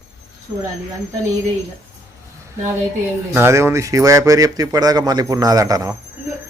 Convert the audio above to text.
చూడాలి, అంతా నీదే ఇక, నాదైతే ఏం లేదు. నాదే ఉంది. శివయ్య పేరు చెప్తే ఇప్పటిదాకా మళ్ళీ ఇప్పుడు నాదంటానా?